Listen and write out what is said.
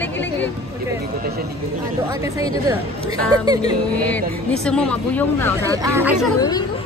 Lagi lagi. Doakan saya juga. Amin. Ni semua mak buyung tau. Aisyah.